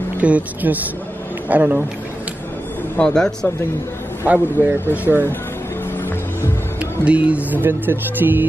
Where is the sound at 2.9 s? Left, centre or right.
Centre.